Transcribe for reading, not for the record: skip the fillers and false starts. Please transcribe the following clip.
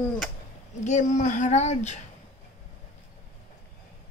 Game Maharaj.